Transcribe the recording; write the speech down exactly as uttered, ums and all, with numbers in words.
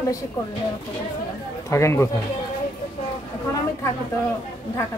বেশি করিনি, অল্প করছিলাম। থাকেন কোথায়? এখন আমি থাকি তো ঢাকা।